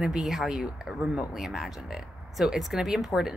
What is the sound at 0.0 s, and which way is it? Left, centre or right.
Speech, centre.